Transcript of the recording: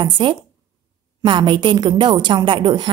Xếp. Mà mấy tên cứng đầu trong đại đội.